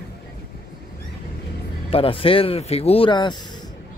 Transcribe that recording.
Para hacer figuras.